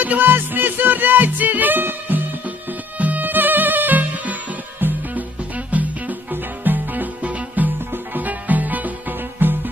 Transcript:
دواسني سوريتي.